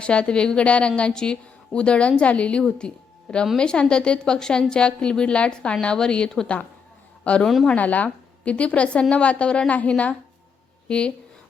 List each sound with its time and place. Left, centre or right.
0.0 s a woman's voice: centre
7.8 s a woman's voice: centre